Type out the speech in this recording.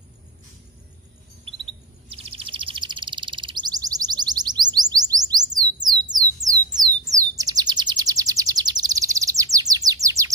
(no speech)